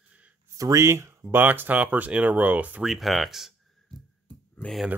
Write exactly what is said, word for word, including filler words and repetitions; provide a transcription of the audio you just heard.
Three box toppers in a row, three packs. Man, they're